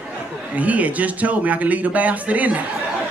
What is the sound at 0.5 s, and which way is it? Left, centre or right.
A man's voice, right.